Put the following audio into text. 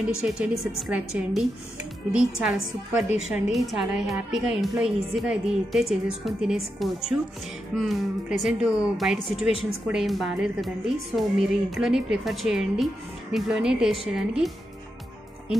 Share చేయండి, subscribe చేయండి. ఇది చాలా సూపర్ డిష్ అండి. చాలా హ్యాపీగా ఇంట్లో ఈజీగా ఇది అయితే చేసేసుకొని తినేసుకోవచ్చు. ప్రజెంట్ బయట సిచ్యువేషన్స్ కూడా ఏం బాగాలేదు కదండి. సో మీరు ఇంట్లోనే ప్రిఫర్ చేయండి, ఇంట్లోనే టేస్ట్ చేయడానికి.